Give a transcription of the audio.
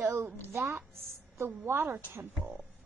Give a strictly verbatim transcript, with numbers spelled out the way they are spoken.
So that's the water temple.